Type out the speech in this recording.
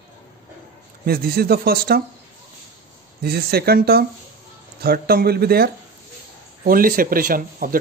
Means this is the first term, this is second term, third term will be there. Only separation of the